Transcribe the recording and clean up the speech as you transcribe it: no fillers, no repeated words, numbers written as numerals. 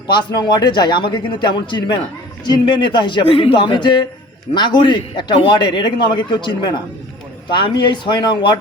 5 নং ওয়ার্ডে যাই, আমাকে কিন্তু তেমন চিনবে না, চিনবে নেতা হিসাবে, কিন্তু আমি যে নাগরিক একটা ওয়ার্ডের, এটা কিন্তু আমাকে কেউ চিনবে না। তো আমি এই 6 নং ওয়ার্ড।